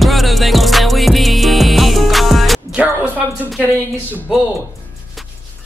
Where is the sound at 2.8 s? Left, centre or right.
Centre.